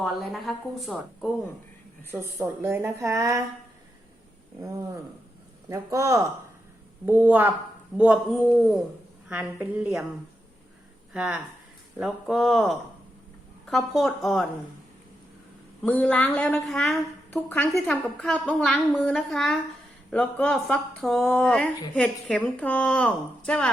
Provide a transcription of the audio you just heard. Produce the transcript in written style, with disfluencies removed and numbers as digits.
ก่อนเลยนะคะ กุ้งสดกุ้ง สดๆเลยนะคะ แล้วก็ บวบงูหั่นเป็นเหลี่ยม ค่ะ แล้วก็ ข้าวโพดอ่อน มือล้างแล้วนะคะ ทุกครั้งที่ทำกับข้าวต้องล้างมือนะคะ แล้วก็ฟักทองเห็ดเข็มทองใช่ป่ะ